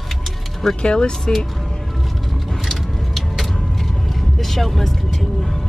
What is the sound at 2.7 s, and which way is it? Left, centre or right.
Music, centre.